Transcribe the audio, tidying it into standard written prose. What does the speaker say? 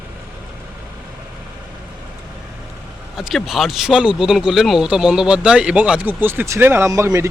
আজকে ভার্চুয়াল উদ্বোধন করলেন মমতা বন্দ্যোপাধ্যায় এবং আজকে উপস্থিত ছিলেন আরামবাগ।